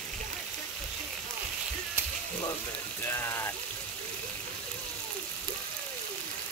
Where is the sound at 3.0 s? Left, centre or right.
Left.